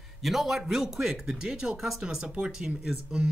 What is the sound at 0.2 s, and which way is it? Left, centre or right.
Speech, centre.